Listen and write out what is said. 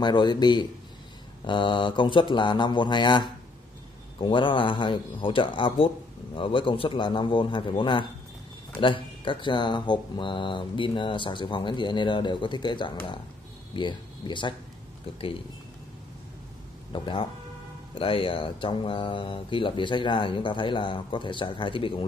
Micro USB, công suất là 5V 2A, cùng với đó là hỗ trợ output với công suất là 5V 2,4A. Ở đây các hộp pin sạc dự phòng đến thì Aneder đều có thiết kế dạng là bìa sách cực kỳ độc đáo. Ở đây trong khi lập bìa sách ra thì chúng ta thấy là có thể sạc hai thiết bị cùng.